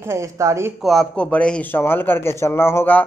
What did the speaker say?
है। इस तारीख को आपको बड़े ही संभल करके चलना होगा।